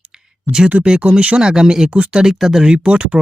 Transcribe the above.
যেহেতু pay commission আগামী 21 তারিখ তাদের রিপোর্ট।